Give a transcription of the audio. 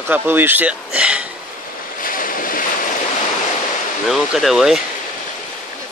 Окапываешься. Ну-ка, давай.